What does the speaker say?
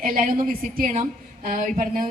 എല്ലാവരും ഒന്ന് വിസിറ്റ് ചെയ്യണം. ഈ പറഞ്ഞ.